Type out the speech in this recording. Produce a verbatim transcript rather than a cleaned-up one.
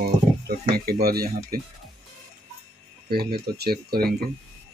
और रखने के बाद यहाँ पे पहले तो चेक करेंगे।